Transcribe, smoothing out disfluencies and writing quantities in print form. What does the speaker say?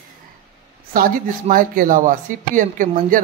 साजिद इस्माइल के अलावा सीपीएम के मंजर।